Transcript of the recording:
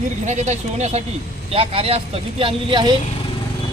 घेण्यात येत आहे शिवण्यासाठी, त्या कार्यास स्थगिती आणलेली आहे.